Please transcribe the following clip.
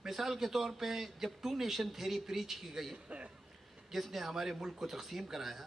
मिसाल के तौर पे जब to nation theory preach की गई, जिसने हमारे मुल्क को तकसीम कराया।